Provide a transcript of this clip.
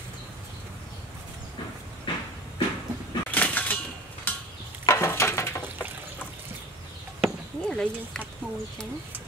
នេះឥឡូវយើងកាត់ថ្មចេញ។